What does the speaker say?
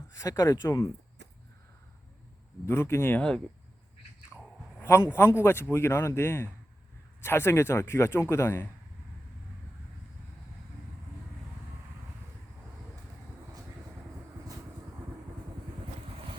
색깔이 좀 누렇기니 황구같이 보이긴 하는데 잘생겼잖아. 귀가 쫑긋하니.